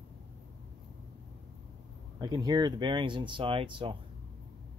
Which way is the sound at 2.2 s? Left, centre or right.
Centre.